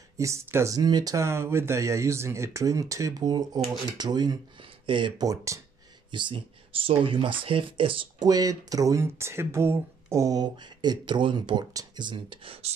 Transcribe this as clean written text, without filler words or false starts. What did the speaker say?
It doesn't matter whether you are using a drawing table or a drawing board, you see. So you must have a square drawing table or a drawing board, isn't it?